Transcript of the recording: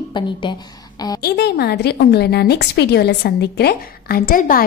பண்ணிட்டேன். இதே மாதிரி உங்களை நான் நெக்ஸ்ட் வீடியோவில் சந்திக்கிறேன். Until bye.